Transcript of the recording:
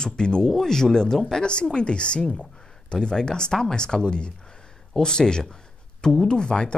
Supino hoje, o Leandrão pega 55. Então ele vai gastar mais caloria. Ou seja, tudo vai